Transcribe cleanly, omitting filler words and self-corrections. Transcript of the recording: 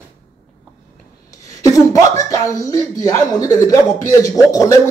If Mbappe can leave the high money that they pay for PSG, go collect.